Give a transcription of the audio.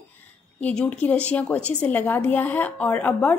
ये जूट की रस्सियाँ को अच्छे से लगा दिया है और अब बर्ड।